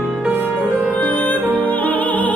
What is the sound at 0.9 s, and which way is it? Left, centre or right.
Music, left.